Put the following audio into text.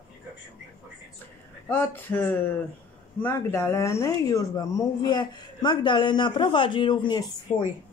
Od Magdaleny, już Wam mówię. Magdalena prowadzi również swój.